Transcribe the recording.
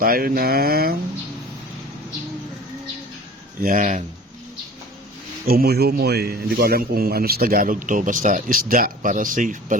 Tayo ng yan. Humoy-humoy. Hindi ko alam kung ano sa Tagalog to. Basta isda para safe. Para